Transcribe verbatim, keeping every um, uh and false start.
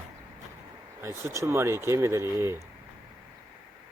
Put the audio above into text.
아니, 수천 마리의 개미들이.